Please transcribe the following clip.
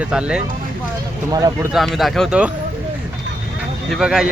चालले, तुम्हाला पुढचं आम्ही दाखवतो. ही बघा.